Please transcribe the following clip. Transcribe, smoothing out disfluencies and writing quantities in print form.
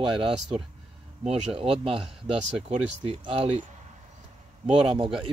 Ovaj rastvor može odmah da se koristi, ali moramo ga